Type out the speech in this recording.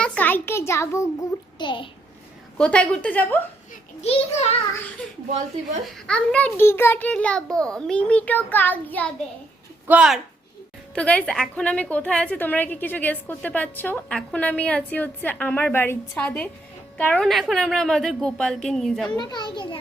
কালকে যাব ঘুরতে। কোথায় ঘুরতে যাব? দীঘা। বল, তুই বল। আমরা দীঘাতে যাবো, মিমি তো কাক যাবে। কর। তো গাইজ, এখন আমি কোথায় আছি তোমরা কি কিছু গেস করতে পারছো? এখন আমি আছি হচ্ছে আমার বাড়ির ছাদে, কারণ এখন আমরা আমাদের গোপালকে নিয়ে যাব। আমরা কালকে।